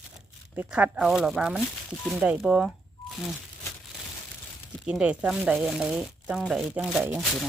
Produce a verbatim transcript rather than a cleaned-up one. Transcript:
ไปคัดเอาหรอว่ามันสิกินได้บ่อืม สิกินได้ซ้ำใดอันใดจังใดจังใดจังซี่นะ